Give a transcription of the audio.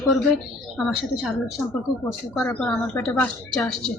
করবে আমার সাথে শারীরিক সম্পর্ক করছে, করার পর আমার পেটে বাচ্চা আসছে।